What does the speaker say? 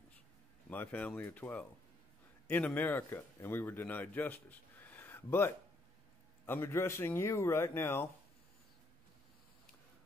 My family of 12. In America, and we were denied justice. But I'm addressing you right now.